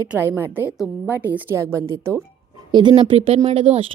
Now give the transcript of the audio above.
Try ಮಾಡಿದೆ, ತುಂಬ ಟೇಸ್ಟಿಯಾಗಿ ಬಂದಿತ್ತು. ಇದನ್ನು ಪ್ರಿಪೇರ್ ಮಾಡೋದು ಅಷ್ಟು.